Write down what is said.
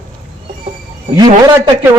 ಈ ಹೋರಾಟಕ್ಕೆ.